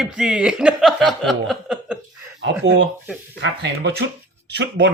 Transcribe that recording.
14 ครับปู เอาปูคัดให้แล้วบ่ชุดบน